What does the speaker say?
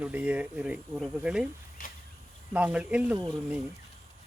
இறை உறவுகளே, நாங்கள் எல்லோருமே.